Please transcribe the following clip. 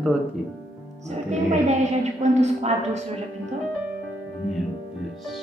Estou aqui. O senhor tem uma ideia já de quantos quadros o senhor já pintou? Meu Deus.